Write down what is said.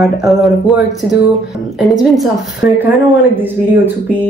A lot of work to do, and it's been tough. I kind of wanted this video to be